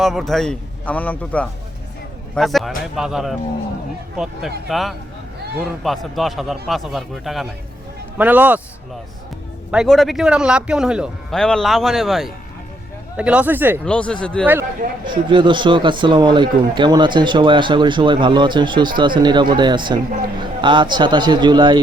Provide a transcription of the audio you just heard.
আমার থাই, আমার নাম তুতা। হয় নাই বাজারে প্রত্যেকটা গরুর পাশে 10,000 5,000 করে টাকা নাই। মানে লস। লস। ভাই, গরুটা বিক্রি করে আমার লাভ কেমন হলো? ভাই, আবার লাভ হয় না ভাই। নাকি লস হয়েছে? লস হয়েছে 2। সুপ্রিয় দর্শক, আসসালামু আলাইকুম। কেমন আছেন সবাই? আশা করি সবাই ভালো আছেন, সুস্থ আছেন, নিরাপদে আছেন। আজ 27শে জুলাই।